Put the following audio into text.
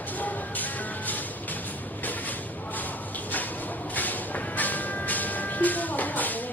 พี่ก็นอนไม่หลับแน่